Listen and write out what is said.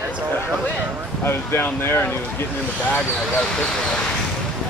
I was down there and he was getting in the bag and I got a picture of him.